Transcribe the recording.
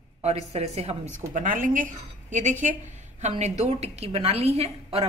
और इस तरह से हम इसको बना लेंगे। ये देखिए हमने 2 टिक्की बना ली हैं और।